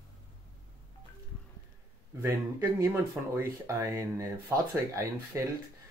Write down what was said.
Wenn irgendjemand von euch ein Fahrzeug einfällt,